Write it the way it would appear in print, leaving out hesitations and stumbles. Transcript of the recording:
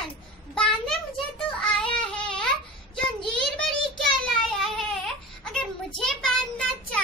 बांधने मुझे तू आया है, जंजीर बड़ी क्या लाया है, अगर मुझे बांधना।